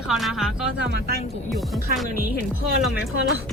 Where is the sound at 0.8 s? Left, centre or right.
Right.